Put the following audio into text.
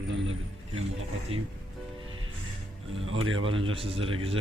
Buradan da bir videomu kapatayım. Oraya varınca sizlere güzel.